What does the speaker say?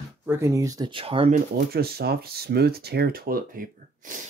We're going to use the Charmin Ultra Soft Smooth Tear Toilet Paper.